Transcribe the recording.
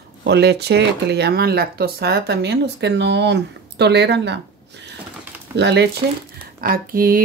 O leche que le llaman lactosada también, los que no toleran la leche. Aquí.